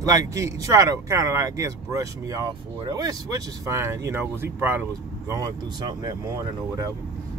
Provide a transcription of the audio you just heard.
Like, he tried to kind of, like, I guess, brush me off or whatever, which is fine, you know, because he probably was going through something that morning or whatever.